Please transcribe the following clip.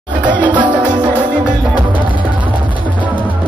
(no speech)